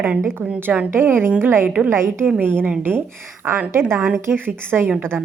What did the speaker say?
అండి కొంచెం అంటే ring light ఏమి వేయనండి, అంటే దానికే ఫిక్స్ అయ్యి ఉంటుంది.